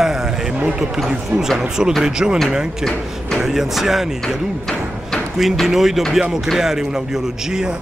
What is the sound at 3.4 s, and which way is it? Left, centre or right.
Speech, centre.